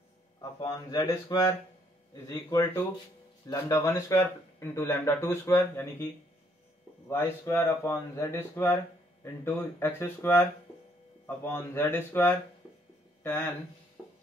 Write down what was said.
Upon z square is equal to lambda one square into lambda two square, यानी कि y square upon z square into x square upon z square tan।